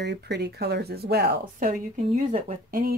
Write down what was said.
Very pretty colors as well. So you can use it with any